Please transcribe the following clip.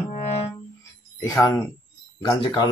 एखान गांजे।